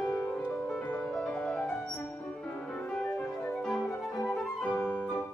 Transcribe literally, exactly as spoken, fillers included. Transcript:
(no speech)